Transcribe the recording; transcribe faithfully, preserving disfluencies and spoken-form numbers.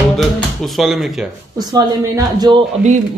उधर उस वाले में क्या है? उस वाले में ना जो अभी।